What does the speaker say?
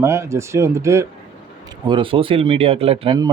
Just வந்துட்டு ஒரு social மீடியாக்களில் ட்ரெண்ட்.